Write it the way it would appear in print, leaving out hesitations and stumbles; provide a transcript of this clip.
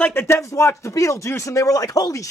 Like the devs watched Beetlejuice and they were like, holy